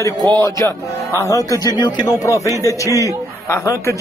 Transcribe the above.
Misericórdia, arranca de mim o que não provém de ti, arranca de